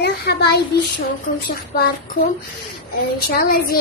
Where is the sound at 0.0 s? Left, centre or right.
Left.